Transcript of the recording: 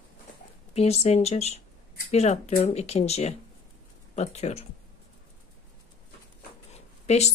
Bir zincir, bir atlıyorum, ikinciye batıyorum. 5.